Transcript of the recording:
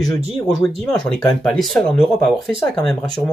Jeudi, rejouer le dimanche. On n'est quand même pas les seuls en Europe à avoir fait ça quand même, rassure-moi.